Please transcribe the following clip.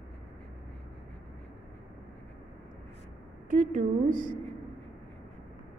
2 twos.